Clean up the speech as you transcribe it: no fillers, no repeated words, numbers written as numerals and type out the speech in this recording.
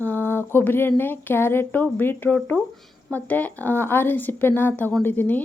ಕೊಬ್ಬರಿ ಎಣ್ಣೆ, carrot, beetroot ಮತ್ತು ಆರೆಂಜ್ ಸಿಪ್ಪೆನ ತಗೊಂಡಿದ್ದೀನಿ.